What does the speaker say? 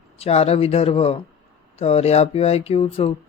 4 Vidarbha. तर या PYQचं.